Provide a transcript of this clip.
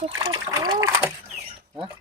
হ্যাঁ?